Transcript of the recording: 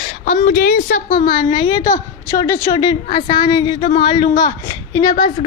अब मुझे इन सबको मारना है। ये तो छोटे छोटे आसान है, ये तो मार लूँगा इन्हें बस।